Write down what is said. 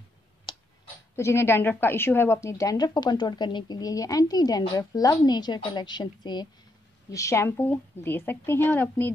तो जिन्हें डैंड्रफ का इशू है वो अपनी डैंड्रफ को कंट्रोल करने के लिए ये anti dandruff love nature collection से ये शैम्पू ले सकते हैं और अपनी।